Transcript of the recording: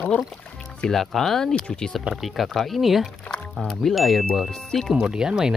Silakan dicuci seperti kakak ini ya. Ambil air bersih, kemudian mainan.